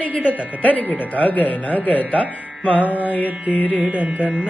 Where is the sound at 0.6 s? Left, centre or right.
Left.